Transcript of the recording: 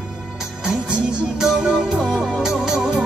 爱情路途。